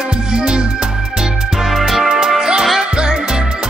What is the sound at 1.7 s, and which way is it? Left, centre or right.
Music, centre.